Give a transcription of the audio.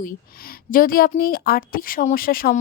যদি আপনি আর্থিক সমস্যার।